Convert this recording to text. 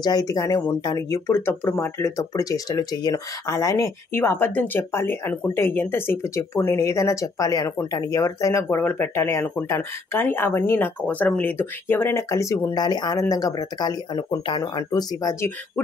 నిజాయితీగానే ఉంటాను. ఎప్పుడు తప్పుడు మాటలు, తప్పుడు చేష్టలు చెయ్యను. అలానే ఇవి అబద్ధం చెప్పాలి అనుకుంటే ఎంతసేపు చెప్పు, నేను ఏదైనా చెప్పాలి అనుకుంటాను, ఎవరితోనైనా గొడవలు పెట్టాలి అనుకుంటాను, కానీ అవన్నీ నాకు అవసరం లేదు. ఎవరైనా కలిసి ఉండాలి, ఆనందంగా బ్రతకాలి అనుకుంటాను అంటూ శివాజీ.